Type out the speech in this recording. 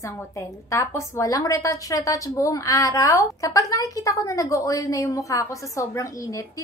Ng hotel. Tapos, walang retouch-retouch buong araw. Kapag nakikita ko na nag-oil na yung mukha ko sa sobrang init,